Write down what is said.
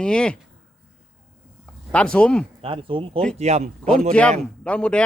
มี ตาลสุม ตาลสุมโขงเจียม โขงเจียม ดอนมดแดง